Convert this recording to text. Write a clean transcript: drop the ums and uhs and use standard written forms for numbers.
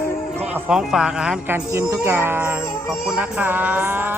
ของฝากอาหารการกินทุกอย่าง ขอบคุณนะคะ